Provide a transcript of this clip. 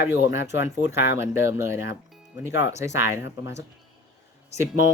อยู่ผมนะครับชวนฟู้ดคาร์เหมือนเดิมเลยนะครับ วันนี้ก็สายๆนะครับ ประมาณสัก10 โมง